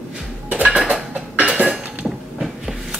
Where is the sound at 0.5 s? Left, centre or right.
Right.